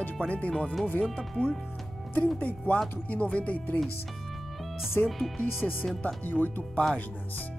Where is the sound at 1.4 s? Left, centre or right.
Left.